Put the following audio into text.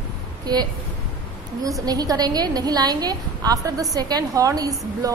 कि यूज नहीं करेंगे, नहीं लाएंगे। After the second horn is